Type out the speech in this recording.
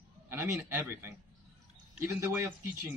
And I mean everything. Even the way of teaching.